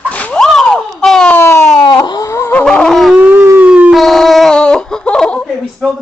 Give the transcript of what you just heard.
Oh! Oh! Okay, we spilled the